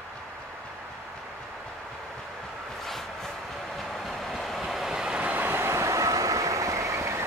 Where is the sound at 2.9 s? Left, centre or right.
Centre.